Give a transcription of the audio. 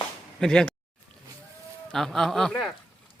เป็นเพียง เอา เอา เอา เริ่มแรก